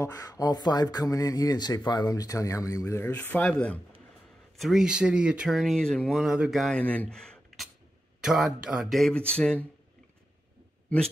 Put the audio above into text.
All five coming in. He didn't say five. I'm just telling you how many were there. There's five of them. Three city attorneys and one other guy, and then Todd Davidson, Mr.